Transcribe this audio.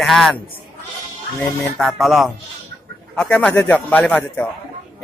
Hans. Ini minta tolong. Oke Mas Jojo, kembali Mas Jojo.